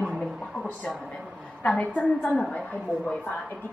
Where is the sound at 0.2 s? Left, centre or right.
Centre.